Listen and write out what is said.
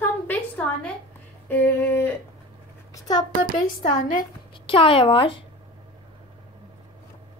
Tam 5 tane kitapta 5 tane hikaye var.